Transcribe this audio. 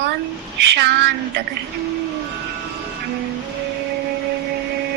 मन शांत करा.